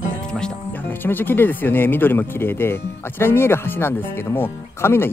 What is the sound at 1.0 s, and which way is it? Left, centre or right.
Speech, left.